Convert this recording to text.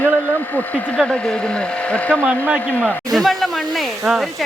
നിങ്ങളെല്ലാം പൊട്ടിച്ചിട്ടാ കേൾക്കുന്നത്, ഒക്കെ മണ്ണാക്കിമ്മ. ഇതുമുള്ള മണ്ണേ ഒരു.